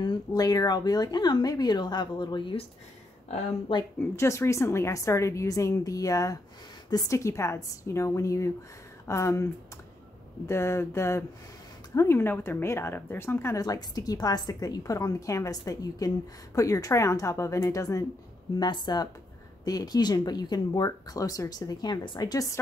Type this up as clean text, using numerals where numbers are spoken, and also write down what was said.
Later I'll be like, yeah, maybe it'll have a little use. Like just recently I started using the sticky pads, you know, when you, I don't even know what they're made out of. They're some kind of like sticky plastic that you put on the canvas that you can put your tray on top of, and it doesn't mess up the adhesion, but you can work closer to the canvas. I just